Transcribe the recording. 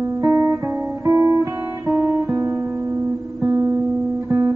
(no speech)